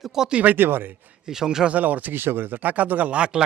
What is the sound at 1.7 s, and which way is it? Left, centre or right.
Speech, right.